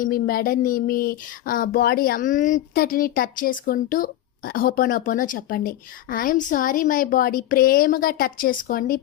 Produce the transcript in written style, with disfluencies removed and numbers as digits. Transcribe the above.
మీ మెడని, మీ body అంతటిని touch చేసుకుంటూ ho'oponopono చెప్పండి. I'm sorry my body. ప్రేమగా టచ్ చేసుకోండి.